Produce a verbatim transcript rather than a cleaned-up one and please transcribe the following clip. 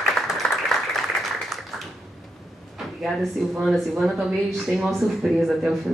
Obrigada, Silvana. Silvana talvez tenha uma surpresa até o final.